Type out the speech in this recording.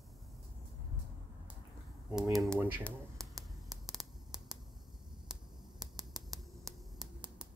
Only in one channel.